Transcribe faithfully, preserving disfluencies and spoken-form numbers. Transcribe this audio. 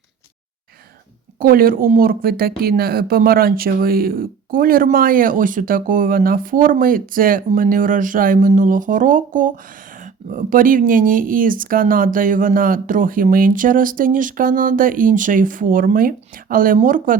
Колір у моркви такий помаранчевий колір має, ось у такої вона форми. Це у мене врожай минулого року. Порівнянні із Канадою вона трохи менше росте, ніж Канада, іншої форми, але морква